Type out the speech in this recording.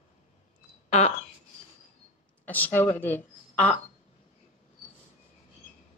اشفاو عليه.